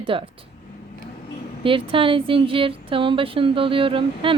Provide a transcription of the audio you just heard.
4. Bir tane zincir, tığımın başını doluyorum. Hemen.